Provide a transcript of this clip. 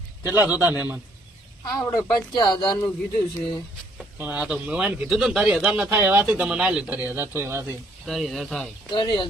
કેટલા જોતા મહેમાન? આપણે 50,000 નું કીધું છે. પણ આ તો મહેમાન કીધું તું ને 30,000 ના થાય એવાથી તમને આલ્યું, 30,000 તો એવાથી. 30,000 થાય. તરી.